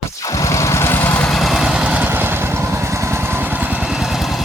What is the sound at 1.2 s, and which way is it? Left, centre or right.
Vehicle, centre.